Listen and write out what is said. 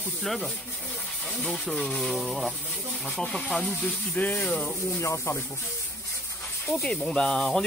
Food Club. Donc voilà. Maintenant, ça sera à nous de décider où on ira faire les courses. Ok, bon ben rendez-vous.